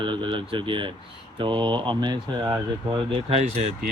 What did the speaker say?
અલગ અલગ જગ્યાએ. તો અમે છે, આ જે ઘર દેખાય છે ત્યાં.